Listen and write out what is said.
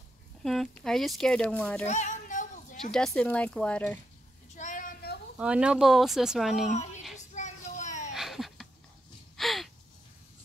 Are you scared of water? Try it on Noble, She doesn't like water. You try it on Noble? Oh, Noble also is running. Oh, he just runs away.